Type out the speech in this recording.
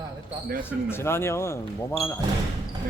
내가 지는 진환이 형은 뭐만 하면 아니야.